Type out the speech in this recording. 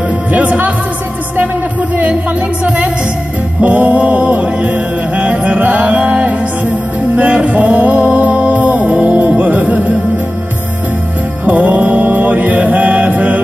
Ginds achter zit de stemming er goed in, van links naar rechts. Hoor je het ruisen der golven? Hoor je het